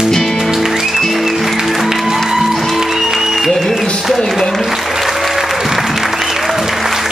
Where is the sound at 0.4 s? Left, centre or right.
Centre.